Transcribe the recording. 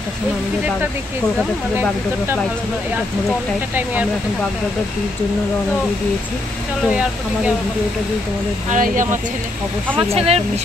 সময় আমাদের কলকাতা থেকে বাগডোগরা ফ্লাইট ছিল, এটা ভোরের টাইম। আমরা এখন বাগডোগরার জন্য রওনা দিয়ে দিয়েছি। তো আমার এই ভিডিওটা যদি তোমাদের ভালো লেগে থাকে অবশ্যই লাইক।